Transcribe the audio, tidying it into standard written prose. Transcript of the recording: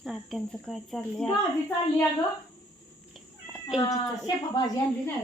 त्यांचं काय चाललंय? भाजी चालली अगं. त्यांची शेफा भाजी आणली ना.